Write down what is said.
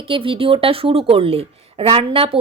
থেকে ভিডিওটা শুরু করলে রান্না।